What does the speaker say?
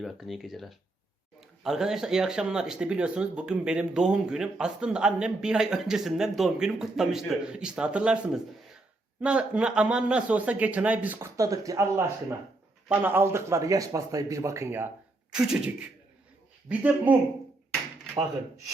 Bakın, iyi geceler. Arkadaşlar iyi akşamlar. İşte biliyorsunuz bugün benim doğum günüm. Aslında annem bir ay öncesinden doğum günümü kutlamıştı. İşte hatırlarsınız. Aman nasıl olsa geçen ay biz kutladık diye Allah aşkına. Bana aldıkları yaş pastayı bir bakın ya. Küçücük. Bir de mum. Bakın.